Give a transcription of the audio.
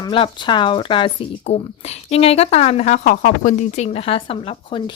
ำหรับชาวราศีกุมภ์ ยังไงก็ตามนะคะ ขอขอบคุณจริง ๆนะคะสำหรับคน